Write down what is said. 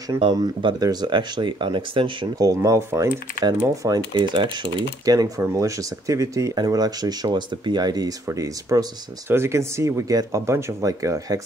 But there's actually an extension called Malfind, and Malfind is actually scanning for malicious activity, and it will actually show us the PIDs for these processes. So as you can see, we get a bunch of like hex